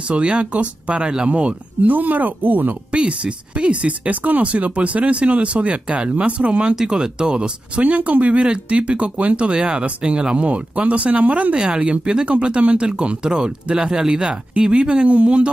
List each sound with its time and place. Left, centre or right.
0.1 s speech: right
0.9 s speech: right
1.8 s speech: right
2.9 s speech: right
6.7 s speech: centre
7.8 s speech: right
11.5 s speech: right